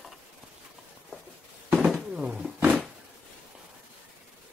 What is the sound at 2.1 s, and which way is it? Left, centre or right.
Roaring cats, right.